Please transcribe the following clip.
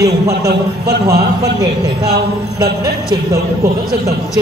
Nhiều hoạt động văn hóa, văn nghệ, thể thao đậm nét truyền thống của các dân tộc trên.